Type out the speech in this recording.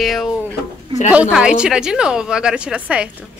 Eu voltar e tirar de novo. Agora tira certo.